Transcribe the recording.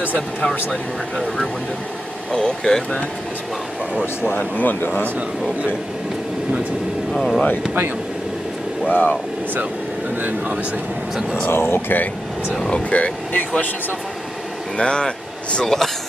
Does have the power sliding rear window. Oh, okay. In the back as well. Power sliding window, huh? So, okay. Yeah. All right. Bam. Wow. So, and then obviously sunglasses. Oh, okay. So, okay. Any questions so far? Nah. It's a lot.